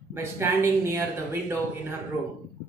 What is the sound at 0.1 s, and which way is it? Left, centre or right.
A man's voice, right.